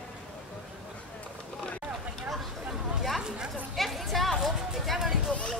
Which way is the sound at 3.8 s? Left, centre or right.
Centre.